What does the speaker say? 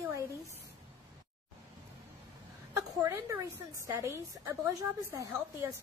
Ladies. According to recent studies, a blowjob is the healthiest